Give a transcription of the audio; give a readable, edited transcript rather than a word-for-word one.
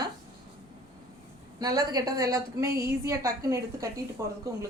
நல்லது கெட்டது எல்லாத்துக்குமே ஈஸியாக டக்குன்னு எடுத்து கட்டிட்டு போகிறதுக்கு உங்களுக்கு.